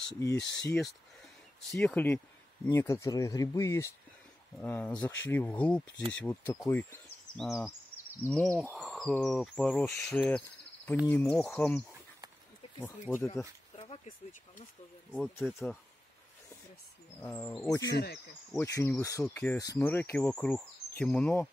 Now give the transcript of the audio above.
Есть съезд. Съехали, некоторые грибы есть. Зашли вглубь. Здесь вот такой мох, поросшие пни мохом. Вот это. Трава кисличка у нас тоже. Вот это. Очень, очень высокие смереки вокруг. Темно.